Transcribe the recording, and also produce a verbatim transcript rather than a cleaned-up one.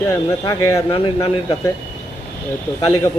এমনি থাকে নানির নানির কাছে, তো কালিকাপুর।